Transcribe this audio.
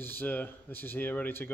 This is here ready to go.